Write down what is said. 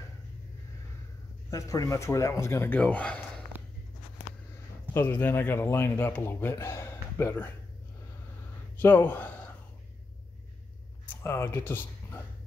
That's pretty much where that one's gonna go. Other than I gotta line it up a little bit better. So I'll get this.